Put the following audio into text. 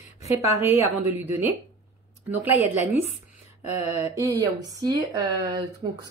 Préparer avant de lui donner. Donc là, il y a de l'anis. Et il y a aussi ce